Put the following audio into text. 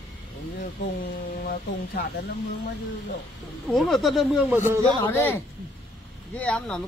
Cũng như cùng xã Tân Lâm Hương mà chứ. Uống ở Tân Lâm Hương mà giờ ra đây. Chứ em nói.